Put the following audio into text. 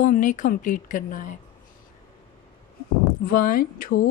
हमने कंप्लीट करना है। 1 2।